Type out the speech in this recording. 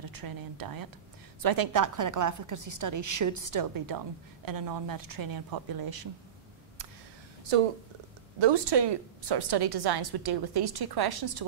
Mediterranean diet. So I think that clinical efficacy study should still be done in a non-Mediterranean population. So those two sort of study designs would deal with these two questions: to